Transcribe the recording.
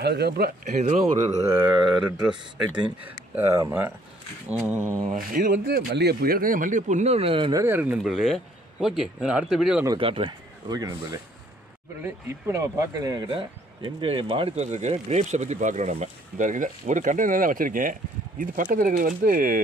அதுக்கப்புறம் இதுவும் ஒரு red rose I think. ஆமாம், இது வந்து மல்லிகைப்பூ. ஏற்கனவே மல்லிகைப்பூ இன்னும் நிறையா இருக்குது நண்பர்களே. ஓகே, நான் அடுத்த வீடியோவில் உங்களுக்கு காட்டுறேன். ஓகே நண்பர்களே. இப்போ நம்ம பார்க்குறது என்கிட்ட எங்கள் மாடி தோட்டத்துக்கு கிரேப்ஸை பற்றி பார்க்குறோம் நம்ம. இந்த இதை ஒரு கண்டெய்னர் தான் வச்சுருக்கேன். இது பக்கத்தில் இருக்கிறது வந்து